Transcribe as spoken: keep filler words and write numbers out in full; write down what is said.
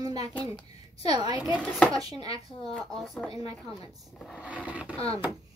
Them back in. So I get this question asked a lot also in my comments. Um.